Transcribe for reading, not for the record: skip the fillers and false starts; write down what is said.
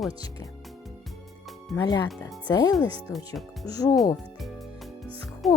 Малята, цей листочок жовтий, схожий.